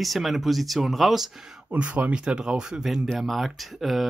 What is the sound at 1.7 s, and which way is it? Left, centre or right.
Speech, right.